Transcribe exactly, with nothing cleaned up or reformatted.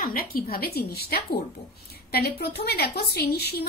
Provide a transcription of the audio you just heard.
আমরা কিভাবে জিনিসটা করব। তাহলে প্রথমে দেখো শ্রেণী সীমা।